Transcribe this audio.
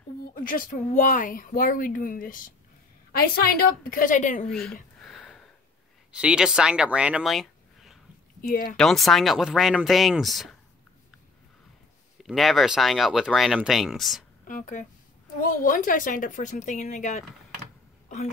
Just why? Why are we doing this? I signed up because I didn't read. So you just signed up randomly? Yeah. Don't sign up with random things. Never sign up with random things. Okay. Well, once I signed up for something and I got.